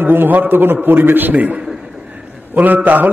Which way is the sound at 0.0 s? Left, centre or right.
Right.